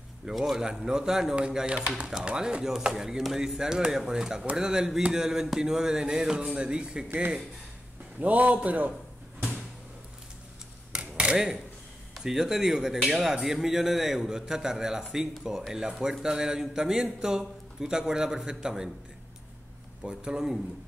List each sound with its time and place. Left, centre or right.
0.2 s speech: centre
8.2 s a man's voice: right
10.9 s a sound: right
11.3 s speech: centre
20.0 s speech: centre